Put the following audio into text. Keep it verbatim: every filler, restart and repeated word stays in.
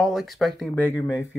All expecting Baker Mayfield.